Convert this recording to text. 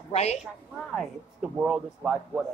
Right? Right. The world is like whatever.